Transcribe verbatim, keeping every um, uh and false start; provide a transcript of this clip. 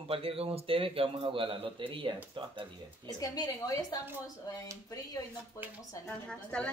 Compartir con ustedes que vamos a jugar la lotería. Esto va a estar divertido. Es que miren, hoy estamos en frío y no podemos salir. Ajá, está la